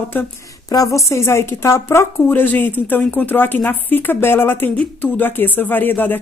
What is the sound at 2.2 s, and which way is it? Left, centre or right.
A woman's voice, left.